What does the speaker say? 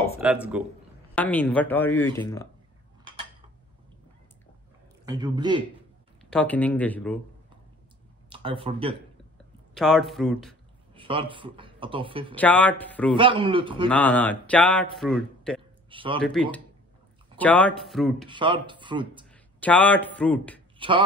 Let's go. I mean, what are you eating? J'ai oublié. Talk in English, bro. I forget. Chaat fruit. Chaat fruit. Attends, fais. Chaat fruit. Ferme le truc. No, chaat fruit. Repeat. Quoi? Chaat fruit. Chaat fruit. Chaat fruit.